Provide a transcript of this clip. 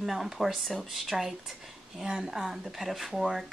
Mountain Pour Soap Striped and the Petit Four.